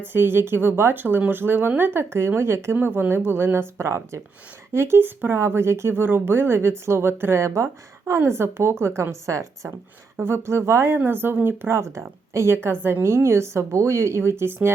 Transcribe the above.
Які ви бачили, можливо, не такими, якими вони були насправді. Якісь справи, які ви робили від слова "треба", а не за покликом серця. Випливає назовні правда, яка замінює собою і витісняє.